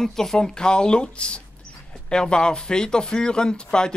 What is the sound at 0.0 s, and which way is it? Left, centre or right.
A man's voice, centre.